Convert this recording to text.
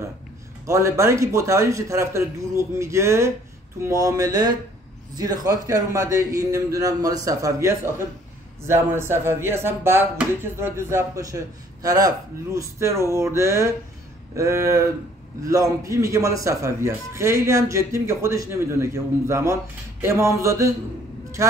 غالب برای اینکه متوجه بشه طرف داره دروغ می‌گه، تو معامله زیر خاک در اومده، این نمی‌دونم مال صفوی است. آخه زمان صفوی اصلا برق بوده که رادیو ضبط باشه؟ طرف لوستر آورده لامپی، می‌گه مال صفوی است. خیلی هم جدی می‌گه، خودش نمی‌دونه که اون زمان امامزاده.